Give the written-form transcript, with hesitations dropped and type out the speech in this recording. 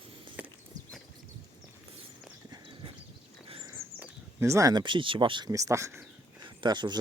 Не знаю, напишіть, чи в ваших містах теж вже.